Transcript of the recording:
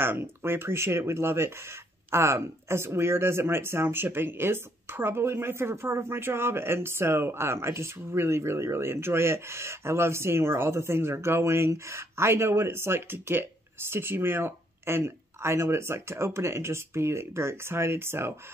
We appreciate it. We love it. As weird as it might sound, shipping is probably my favorite part of my job. And so I just really, really, really enjoy it. I love seeing where all the things are going. I know what it's like to get Stitchy mail, and I know what it's like to open it and just be very excited. So